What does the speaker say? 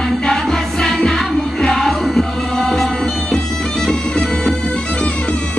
Τα βάσανα μου τραγουδώ.